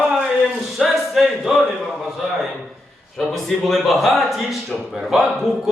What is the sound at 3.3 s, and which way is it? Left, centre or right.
Speech, centre.